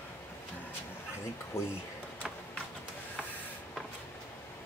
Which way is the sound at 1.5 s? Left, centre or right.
Left.